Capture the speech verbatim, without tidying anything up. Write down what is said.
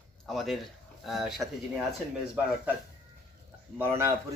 আমাদের আহ, সাথে যিনি আছেন মেজবান, অর্থাৎ মাওলানা।